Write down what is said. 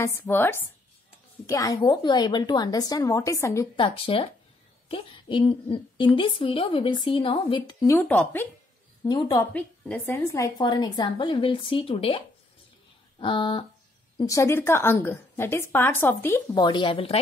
As words. Okay, I hope you are able to understand what is Sanyukta Akshar. Okay, in this video we will see now with new topic. New topic in the sense, like for an example, we will see today Sharir ka ang, that is parts of the body. I will write.